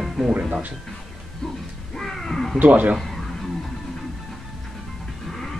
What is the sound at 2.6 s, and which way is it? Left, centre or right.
Speech, right.